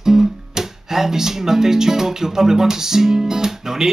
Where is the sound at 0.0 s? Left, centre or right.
Centre.